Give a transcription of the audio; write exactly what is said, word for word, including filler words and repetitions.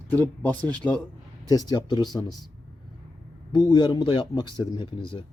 Arttırıp basınçla test yaptırırsanız. Bu uyarımı da yapmak istedim hepinize.